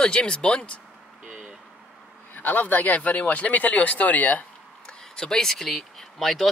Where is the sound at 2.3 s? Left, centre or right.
Left.